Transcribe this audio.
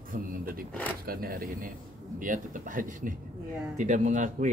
Pun udah diputuskan ya hari ini, dia tetap aja nih tidak mengakui.